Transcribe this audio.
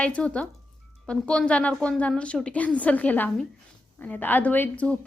जायचं होतं, पण कोण जाणार कोण जाणार, शेवटी कॅन्सल केला आम्ही. आणि आता अद्वैत झोप.